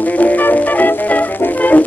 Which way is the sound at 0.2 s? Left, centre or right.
Left.